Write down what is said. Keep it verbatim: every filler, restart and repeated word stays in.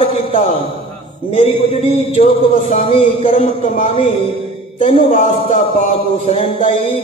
कीता। मेरी उजड़ी झोक वसावी करम कमावी, तैनू वास्ता पाक हुसैन दा ई।